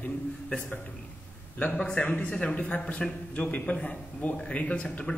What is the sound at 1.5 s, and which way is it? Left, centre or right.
A man's voice, left.